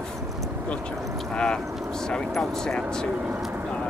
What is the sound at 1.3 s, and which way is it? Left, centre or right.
Speech, centre.